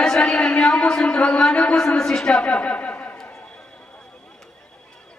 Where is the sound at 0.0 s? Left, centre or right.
Centre.